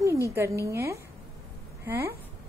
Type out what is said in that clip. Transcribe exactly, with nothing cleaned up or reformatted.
नहीं करनी है, हैं?